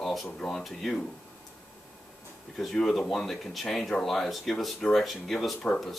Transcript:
Also drawn to you, because you are the one that can change our lives, give us direction, give us purpose.